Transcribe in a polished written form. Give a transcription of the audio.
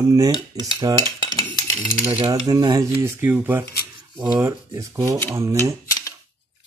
हमने इसका लगा देना है जी इसके ऊपर, और इसको हमने।